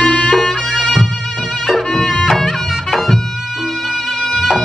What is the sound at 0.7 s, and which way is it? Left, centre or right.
Music, right.